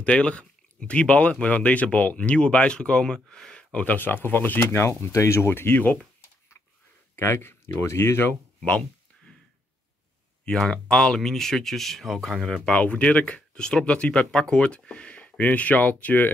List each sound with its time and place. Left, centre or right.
0.0 s speech: left
3.7 s speech: left
4.7 s speech: left
7.2 s speech: left
10.4 s speech: centre
12.6 s speech: left
13.6 s speech: centre; by 16.3 s left